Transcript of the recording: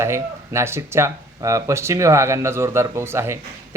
आहे. नाशिकच्या पश्चिमी भागांना जोरदार पाऊस आहे.